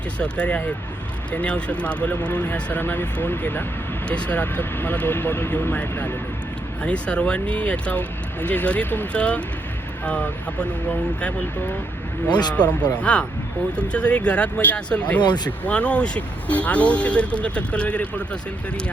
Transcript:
जे सहकारी आहेत त्यांनी औषध मागवलं म्हणून ह्या सरांना मी फोन केला. ते सर आत्ता मला दोन बॉटल घेऊन माझ्याकडे आलेले आहेत. आणि सर्वांनी याचा म्हणजे जरी तुमचं आपण काय बोलतो, वंश परंपरा. हां, हो, तुमच्या जरी घरात म्हणजे असेल ते अनुवांशिक. अनुवांशिक जरी तुमचं टक्कल वगैरे पडत असेल तरी.